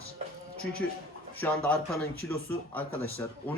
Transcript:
Çünkü şu anda arpanın kilosu arkadaşlar.